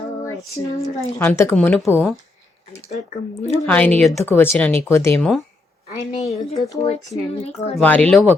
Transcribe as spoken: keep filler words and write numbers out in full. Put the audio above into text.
వచనం వరకు. అంతకు మునుపు అంతకు మునుపు ఆయన యొద్దకు వచ్చిన నికోదేము ఆయన యొద్దకు వచ్చిన నికోదేము వారిలో.